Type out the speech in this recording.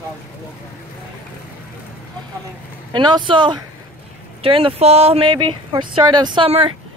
And also, during the fall maybe, or start of summer,